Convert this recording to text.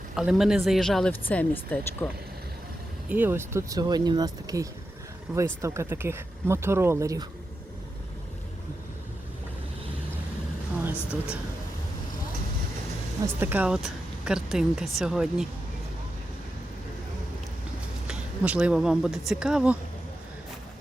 Але ми не заїжджали в це містечко. І ось тут сьогодні в нас такий виставка таких моторолерів. Ось тут. Ось така от картинка сьогодні. Можливо, вам буде цікаво.